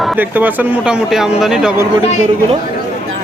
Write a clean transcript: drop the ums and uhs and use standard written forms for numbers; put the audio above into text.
দেখতে পাচ্ছেন মোটামুটি আমদানি ডবল বডির গরুগুলো।